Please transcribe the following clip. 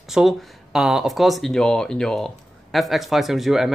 So of course, in your FX570MX,